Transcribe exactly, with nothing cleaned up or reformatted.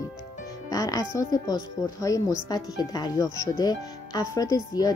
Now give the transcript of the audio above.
بر اساس بازخوردهای مثبتی که دریافت شده، افراد زیادی.